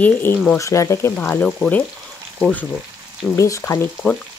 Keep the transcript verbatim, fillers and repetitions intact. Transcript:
এই মশলাটাকে ভালো করে কষবো বেশ খানিকক্ষণ।